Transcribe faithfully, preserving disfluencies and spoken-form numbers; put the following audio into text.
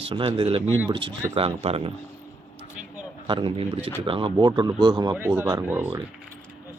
சொன்னால் இந்த இதில் மீன் பிடிச்சிட்டு இருக்காங்க பாருங்கள். பாருங்கள், மீன் பிடிச்சிட்டு இருக்காங்க. போட் ஒன்று வேகமாக போகுது பாருங்கள் உறவுகளே.